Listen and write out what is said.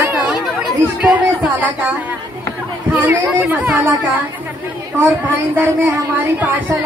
रिश्तों में साला का, खाने में मसाला का और भाईंदर में हमारी पाठशाला।